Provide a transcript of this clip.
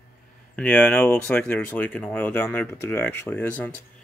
And yeah, I know it looks like there's leaking oil down there, but there actually isn't.